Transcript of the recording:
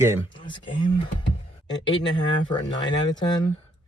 Game. This game, an 8.5 or a 9 out of 10.